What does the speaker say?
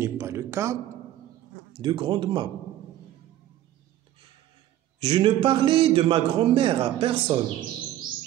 N'est pas le cas de grand-ma. Je ne parlais de ma grand-mère à personne.